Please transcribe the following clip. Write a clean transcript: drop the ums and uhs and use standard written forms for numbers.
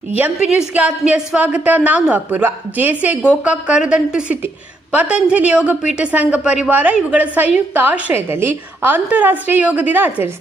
MP ನ್ಯೂಸ್ಗೆ ಆತ್ಮೀಯ ಸ್ವಾಗತ. ನಾನು ಅಪೂರ್ವ. ಜೆಸಿಐ ಗೋಕಾಕ್ ಕರದಂಟು ಸಿಟಿ ಪತಂಜಲಿ ಯೋಗ ಪೀಠ ಸಂಘ ಪರಿವಾರ ಇವುಗಳ ಸಂಯುಕ್ತ ಆಶ್ರಯದಲ್ಲಿ ಅಂತಾರಾಷ್ಟ್ರೀಯ ಯೋಗ ದಿನ ಆಚರಿಸಲಾಯಿತು.